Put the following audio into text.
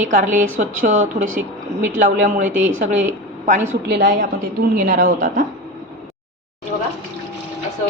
कारले स्वच्छ थोडेसे मीठ लावल्यामुळे ते सगळे पाणी सुटलेलं आहे. आपण ते धुवून घेणार आहोत आता. हे बघा, असं.